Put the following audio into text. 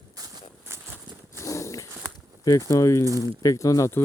Piękno natura.